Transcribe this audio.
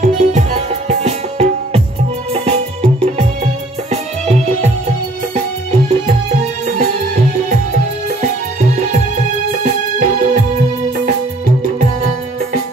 (no speech)